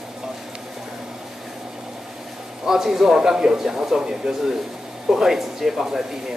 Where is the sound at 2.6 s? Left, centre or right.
Centre.